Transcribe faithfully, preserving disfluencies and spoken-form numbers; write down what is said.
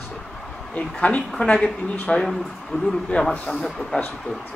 এই খানিকক্ষণ আগে তিনি স্বয়ং গুরুরূপে আমার সামনে প্রকাশিত হচ্ছে।